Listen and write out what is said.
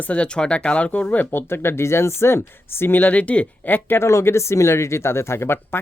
যে 6টা কালার করবে, প্রত্যেকটা design same, similarity এক ক্যাটালগের সিমিলারিটি তাদের থাকে, বাট।